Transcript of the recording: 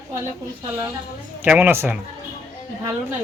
ওয়ালাইকুম সালাম। কেমন আছেন? ভালো নাই।